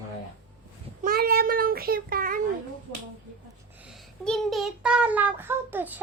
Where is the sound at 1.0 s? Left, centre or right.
Right.